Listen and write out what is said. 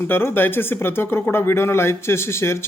ఉంటారు. దయచేసి ప్రతి ఒక్కరు కూడా వీడియోను లైక్ చేసి షేర్.